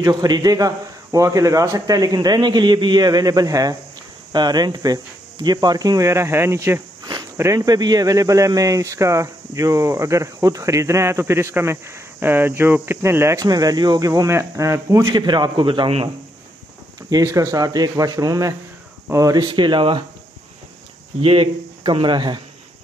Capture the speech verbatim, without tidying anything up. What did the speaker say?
जो ख़रीदेगा वो आके लगा सकता है, लेकिन रहने के लिए भी ये अवेलेबल है रेंट पे। ये पार्किंग वगैरह है नीचे, रेंट पे भी ये अवेलेबल है। मैं इसका जो अगर ख़ुद ख़रीदना है तो फिर इसका मैं जो कितने लैक्स में वैल्यू होगी वो मैं पूछ के फिर आपको बताऊंगा। ये इसका साथ एक वाशरूम है और इसके अलावा ये एक कमरा है।